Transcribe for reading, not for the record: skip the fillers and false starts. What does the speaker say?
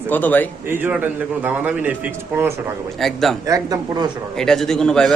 কত ভাই? এই জোড়াটা নিলে কোনো দামাদামি নেই, ফিক্সড 1500 টাকা ভাই। একদম। একদম 1500 টাকা। এটা যদি কোনো ভাই।